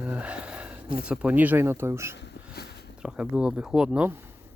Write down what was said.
Nieco poniżej, no to już trochę byłoby chłodno.